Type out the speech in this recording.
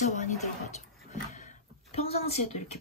많이 들어가죠. 평상시에도 이렇게.